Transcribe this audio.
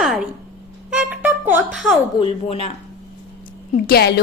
বাড়ি, একটা কথাও বলবো না। গেল।